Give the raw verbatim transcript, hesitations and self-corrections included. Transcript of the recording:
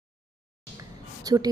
ଛୁଟି।